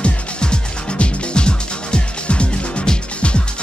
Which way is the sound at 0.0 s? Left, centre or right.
Left.